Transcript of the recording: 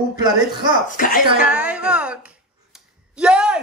Planète Rap. Skyrock. Yes.